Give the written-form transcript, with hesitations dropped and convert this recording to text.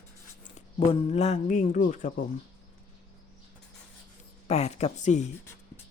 บนล่างวิ่งรูดครับผม 8 กับ 4